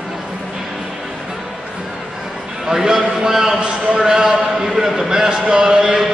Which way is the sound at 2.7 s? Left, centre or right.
Centre.